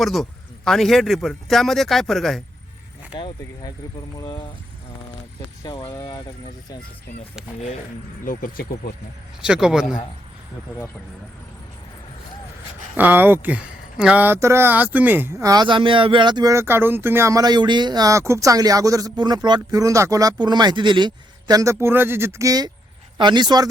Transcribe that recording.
वापरतो आणि हे ड्रिपर, त्यामध्ये काय फरक आहे? नाही, काय होतं की ह्या ड्रिपरमुळं त्यात शेवाळं अडकण्याचे चान्सेस कमी असतात, म्हणजे लवकर चेकअप होत नाही. चेकअप होत नाही. ड्रिपर वापरलेला. ओके. तर आज आम्ही वेळात वेळ काढून तुम्ही आम्हाला एवढी खूप चांगली अगोदर पूर्ण प्लॉट फिरून दाखवला, पूर्ण माहिती दिली, त्यानंतर पूर्ण जी जितकी निस्वार्थ.